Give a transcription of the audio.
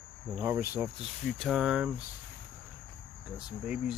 Been harvested off this a few times. Got some babies.